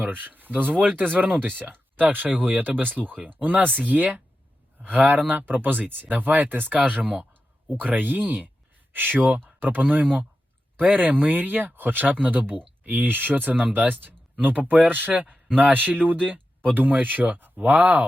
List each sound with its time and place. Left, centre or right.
0.2 s speech: right